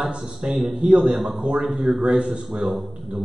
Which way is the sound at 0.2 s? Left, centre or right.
Right.